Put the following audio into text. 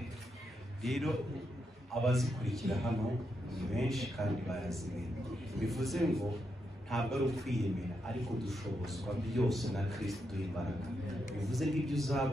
Rero abazikurikira hano ni benshi kandi barazimenye. Bivuze ngo ntabwo ari ukwiyemera, ariko dushobozwa byose na Kristo uduha imbaraga. Bivuze ngo ibyo uzaba.